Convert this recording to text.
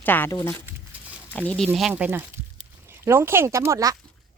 จ๋าดูนะ อันนี้ดินแห้งไปหน่อย ลงเข่งจะหมดละ